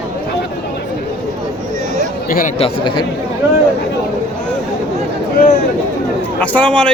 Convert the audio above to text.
এখানে একটা আছে দেখেন। আসসালামু আলাইকুম।